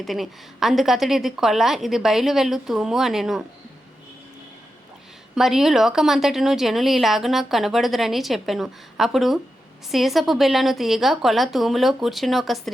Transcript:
తిని. అందుకతడు, ఇది కొల, ఇది బయలు వెళ్ళు తూము అనెను. మరియు లోకమంతటను జనులు ఈలాగున కనబడుదురని చెప్పెను. అప్పుడు సీసపు బిళ్ళను తీయగా కొల తూములో కూర్చున్న ఒక స్త్రీ.